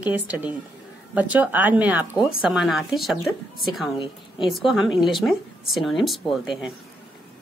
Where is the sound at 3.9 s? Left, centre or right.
Left.